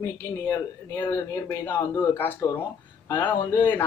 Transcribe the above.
Nearby தான் வந்து cost வரும். அதனால் வந்து நான்.